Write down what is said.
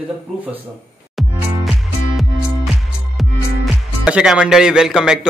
त्याचा प्रूफ असं. असे काय मंडळी, welcome back to.